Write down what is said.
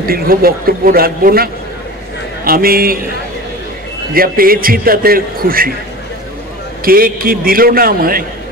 দীর্ঘ বক্তব্য রাখবো না, আমি যা পেয়েছি তাতে খুশি। কে কি দিল না আমায়।